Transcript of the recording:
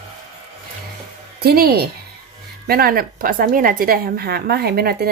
ที่นี่แม่น้อยน่ะ พ่อสามีน่ะจะได้หามาให้แม่น้อยแต่